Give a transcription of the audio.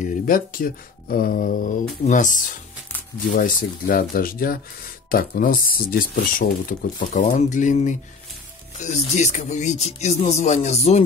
Ребятки, у нас девайсик для дождя. Так, у нас здесь пришел вот такой пакован длинный. Здесь, как вы видите, из названия зонтик.